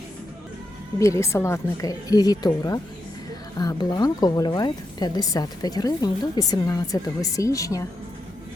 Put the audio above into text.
Білі салатники Вітора, Бланко Вольвайт 55 гривень до 18 січня.